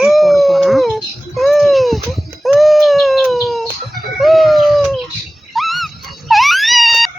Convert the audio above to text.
போட போகிறேன்.